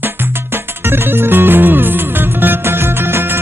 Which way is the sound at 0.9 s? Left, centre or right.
Right.